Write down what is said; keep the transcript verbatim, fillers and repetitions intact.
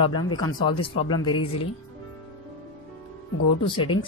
Problem, we can solve this problem very easily. Go to settings.